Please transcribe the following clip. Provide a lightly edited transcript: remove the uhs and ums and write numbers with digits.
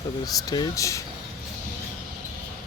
তাদের স্টেজ।